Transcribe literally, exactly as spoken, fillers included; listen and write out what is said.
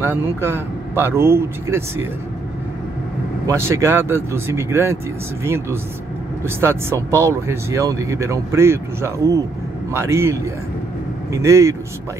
Nunca parou de crescer. Com a chegada dos imigrantes vindos do estado de São Paulo, região de Ribeirão Preto, Jaú, Marília, Mineiros, Bahia.